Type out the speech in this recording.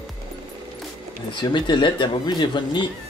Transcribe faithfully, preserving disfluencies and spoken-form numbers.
Si yo mete lèt, y ap oblije vann li.